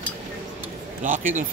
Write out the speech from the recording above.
العقيد.